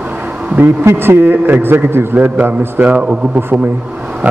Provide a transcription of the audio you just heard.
The PTA executives led by Mr. Ogunbufumi.